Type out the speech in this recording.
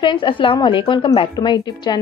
Friends, अस्सलाम वालेकुम, welcome back to my YouTube channel.